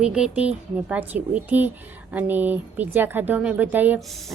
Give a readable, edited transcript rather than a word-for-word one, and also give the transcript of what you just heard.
ગઈ હતી ને પાછી ઉઠી અને પીઝા ખાધો અમે બધાએ.